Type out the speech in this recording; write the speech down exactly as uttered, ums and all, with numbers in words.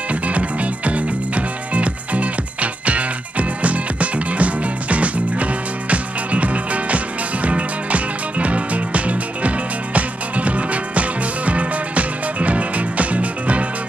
(no speech)